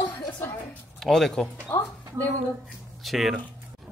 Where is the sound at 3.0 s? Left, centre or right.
Centre.